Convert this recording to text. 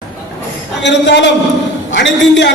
இருந்தாலும் அனைத்து இந்திய.